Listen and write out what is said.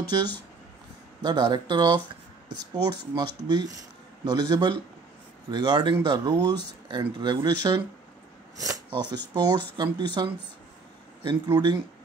Coaches. The director of sports must be knowledgeable regarding the rules and regulation of sports competitions, including